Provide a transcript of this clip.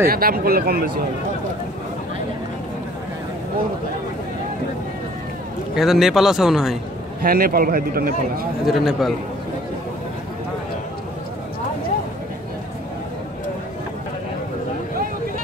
হ্যাঁ, দাম করলে কম বেশি হবে। এটা তো নেপাল আছে মনে হয়। হ্যাঁ নেপাল ভাই, দুটো নেপাল আছে। দুটো নেপাল।